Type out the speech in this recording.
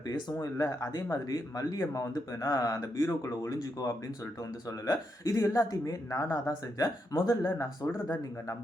பேசவும் இல்ல. அதே மாதிரி மல்லியம்மா வந்து பார்த்தீங்கன்னா, அந்த பீரோக்குள்ள ஒளிஞ்சுக்கோ அப்படின்னு சொல்லிட்டு வந்து சொல்லல. இது எல்லாத்தையுமே நானா தான் செஞ்சேன். முதல்ல நான் சொல்றத நீங்க நம்ப.